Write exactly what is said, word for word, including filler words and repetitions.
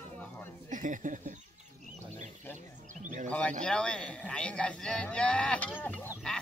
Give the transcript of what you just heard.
Bagira we ayigasenge.